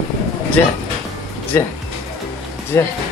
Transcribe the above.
J, J, J.